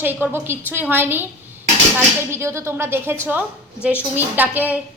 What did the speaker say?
সেই করব, কিচ্ছুই হয়নি। কালকের ভিডিও তো তোমরা দেখেছো যে সুমিত ডাকে।